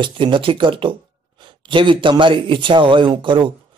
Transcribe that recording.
નથી કરતો. જેવી તમારી ઈચ્છા હોય હું કરું.